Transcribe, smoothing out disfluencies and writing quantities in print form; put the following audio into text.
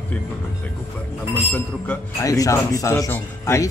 Partidului de guvernământ, pentru că Aici am vrut să rivalități ajung. Aici.